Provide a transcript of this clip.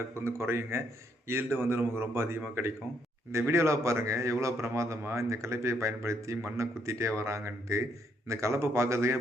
வந்து குறையுங்க. ஈல்டு வந்து நமக்கு ரொம்ப அதிகமாக கிடைக்கும். இந்த வீடியோவில் பாருங்கள், எவ்வளோ பிரமாதமாக இந்த கலப்பையை பயன்படுத்தி மண்ணை குத்திட்டே வராங்கன்ட்டு. இந்த கலப்பை பார்க்கறதுக்கே.